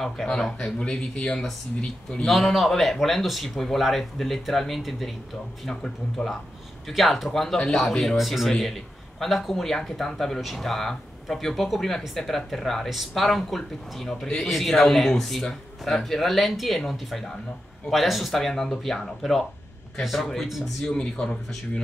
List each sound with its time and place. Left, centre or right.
0.3 s speech: centre
2.2 s a man's voice: centre
20.9 s speech: centre